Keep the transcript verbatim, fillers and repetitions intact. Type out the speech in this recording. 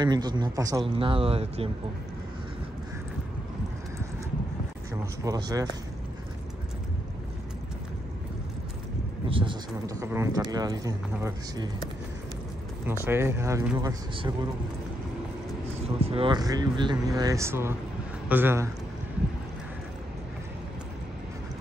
Minutos no ha pasado nada de tiempo. ¿Qué más puedo hacer? No sé, se me antoja preguntarle a alguien a ver si, no sé, a algún lugar seguro. Esto se ve horrible, mira eso. O sea.